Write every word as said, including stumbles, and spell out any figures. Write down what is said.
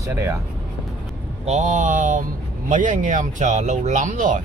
Sẽ đẻ. Có mấy anh em chờ lâu lắm rồi.